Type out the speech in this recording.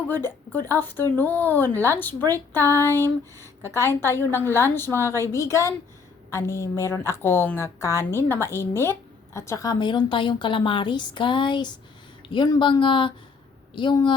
Good afternoon. Lunch break time. Kakain tayo ng lunch, mga kaibigan. Ani, meron akong kanin na mainit at saka meron tayong calamaris, guys. Yun bang yung